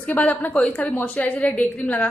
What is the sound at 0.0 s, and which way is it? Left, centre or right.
Speech, left.